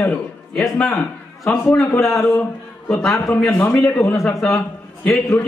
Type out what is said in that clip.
यसमा सम्पूर्ण कुराहरूको तारतम्य नमिलेको हुन सक्छ, केही त्रुटि।